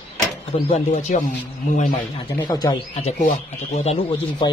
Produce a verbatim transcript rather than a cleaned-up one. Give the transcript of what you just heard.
ถ้าเพื่อนๆที่ว่าเชื่อมมือใหม่ๆอาจจะไม่เข้าใจอาจจะกลัวอาจจะกลัวทะลุว่ายิ่งไฟ